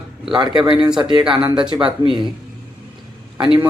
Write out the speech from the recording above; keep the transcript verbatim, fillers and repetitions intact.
लाडक्या बहिणींसाठी एक आनंदाची बातमी आहे आणि मग.